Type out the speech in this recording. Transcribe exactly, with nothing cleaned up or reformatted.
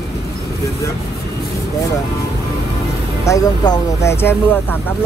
Thế rồi. Tay gương cầu rồi về che mưa, thảm tắp.